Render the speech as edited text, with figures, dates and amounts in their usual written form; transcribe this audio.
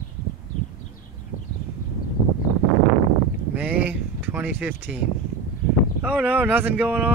May 2015. Oh no, nothing going on.